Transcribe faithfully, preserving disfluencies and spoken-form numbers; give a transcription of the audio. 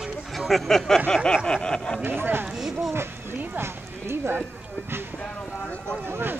Viva. Viva. Viva. Viva.